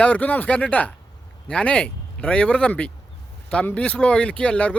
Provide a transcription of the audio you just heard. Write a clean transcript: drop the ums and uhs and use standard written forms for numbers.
എല്ലാവർക്കും നമസ്കാരം കേട്ടാ. ഞാനേ ഡ്രൈവർ തമ്പി, തമ്പീസ് വ്ളോഗിലേക്ക് എല്ലാവർക്കും.